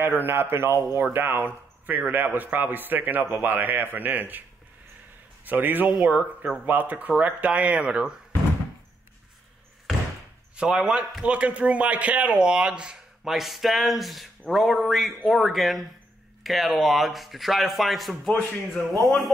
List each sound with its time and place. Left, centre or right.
0.0 s a man's voice: right
5.4 s a man's voice: right
5.9 s speech: centre
6.6 s a man's voice: right
10.5 s speech: centre